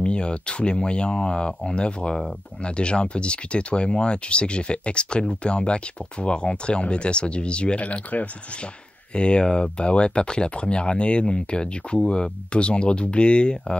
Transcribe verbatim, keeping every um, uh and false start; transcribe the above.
Mis euh, tous les moyens euh, en œuvre. Euh, on a déjà un peu discuté, toi et moi, et tu sais que j'ai fait exprès de louper un bac pour pouvoir rentrer en B T S Ah ouais. audiovisuel. Elle est incroyable cette histoire. Et euh, bah ouais, pas pris la première année, donc euh, du coup, euh, besoin de redoubler. Euh,